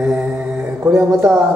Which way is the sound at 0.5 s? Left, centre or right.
Right.